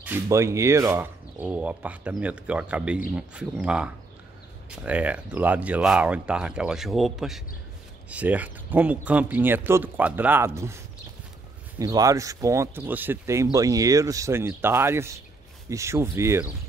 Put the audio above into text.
E banheiro, ó, o apartamento que eu acabei de filmar, do lado de lá, onde estavam aquelas roupas, certo? Como o camping é todo quadrado, em vários pontos você tem banheiros sanitários e chuveiro.